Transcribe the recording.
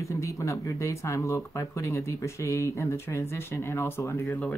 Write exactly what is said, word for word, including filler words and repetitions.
You can deepen up your daytime look by putting a deeper shade in the transition and also under your lower.